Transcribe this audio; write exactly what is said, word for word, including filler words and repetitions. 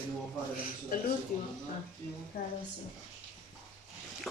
Devo fare la misurazione. È l'ultimo? Un attimo. Eh, adesso lo faccio.